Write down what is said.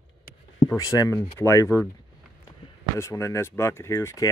Persimmon flavored. This one in this bucket here is